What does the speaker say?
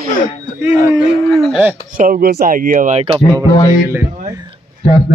सब गुस्सा गया भाई, कपड़ा वपड़ा पहन ले।